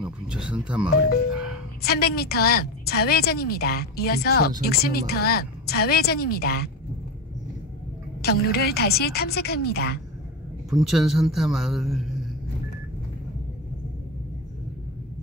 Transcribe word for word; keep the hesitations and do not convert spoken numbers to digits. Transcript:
분천 산타마을입니다. 삼백 미터 앞 좌회전입니다. 이어서 육십 미터 앞 좌회전입니다. 경로를 다시 탐색합니다. 분천 산타마을.